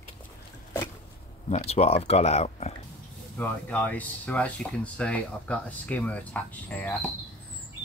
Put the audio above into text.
That's what I've got out. Right guys, so as you can see, I've got a skimmer attached here.